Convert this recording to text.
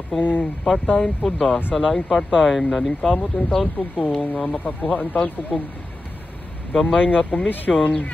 Kung part-time pud ba, sa laing part-time, naningkamot in taon pud ko nga makakuha in taon pud ko gamay nga komisyon.